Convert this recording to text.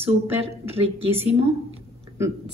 Súper riquísimo.